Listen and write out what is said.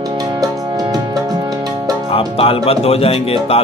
आप तालबद्ध हो जाएंगे। ताल।